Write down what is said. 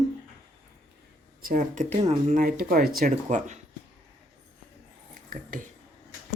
ചേർത്തിട്ട് നന്നായിട്ട് കുഴച്ചെടുക്കുക. കട്ടി.